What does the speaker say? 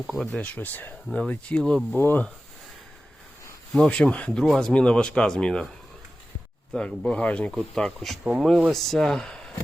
Де щось налетіло, бо. Ну, в общем, друга зміна важка зміна. Так, в багажнику також помилося.